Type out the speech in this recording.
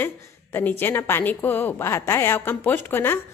तो नीचे ना पानी को बहाता है और कंपोस्ट को ना।